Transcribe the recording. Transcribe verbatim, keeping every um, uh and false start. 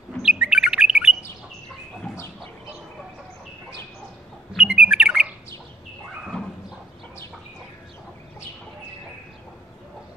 (no speech)